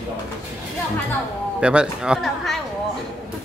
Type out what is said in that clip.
不要拍到我。不要拍啊！不能拍我。